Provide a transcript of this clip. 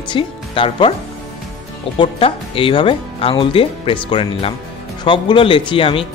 তারপর ওপরটা এইভাবে আঙুল দিয়ে প্রেস করে নিলাম। সবগুলো লেচি আমি